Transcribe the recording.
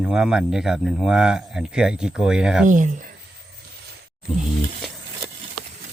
หัวมันนี่ครับนั่นหัวอันเครืออิกิโกยนะครับ นี่ นี่